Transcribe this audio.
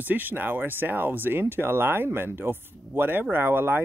Position ourselves into alignment of whatever our